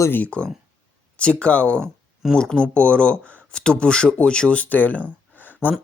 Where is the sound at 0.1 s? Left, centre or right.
Left.